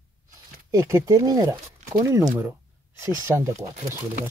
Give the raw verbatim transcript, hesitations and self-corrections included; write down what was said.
e che terminerà con il numero sessantaquattro. Adesso ve le faccio.